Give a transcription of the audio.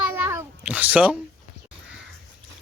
સમ.